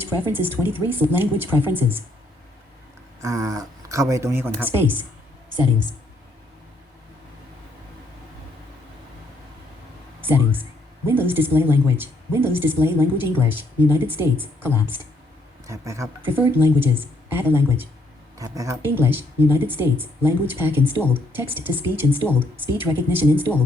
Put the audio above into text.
Preferences 23 Language preferences. เข้าไปตรงนี้ก่อนครับ Space. Settings. Settings. Windows Display Language. Windows Display Language English. United States. Collapsed. แท็บไปครับ Preferred languages. Add a language. แท็บไปครับ English, United States. Language pack installed. Text to speech installed. Speech recognition installed.